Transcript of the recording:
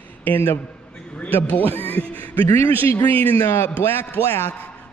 And the green machine green and the black black.